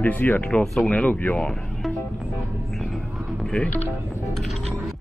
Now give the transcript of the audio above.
ပစ္စည်းကတော်တော်စုံတယ်လို့ပြောရမယ်။ Okay.